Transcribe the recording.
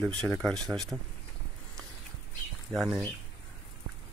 Bir şeyle karşılaştım. Yani.